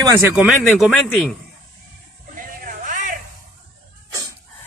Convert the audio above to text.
Suscríbanse, comenten, comenten.